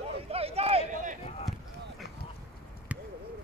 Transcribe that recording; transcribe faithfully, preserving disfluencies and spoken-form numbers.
Daj, daj!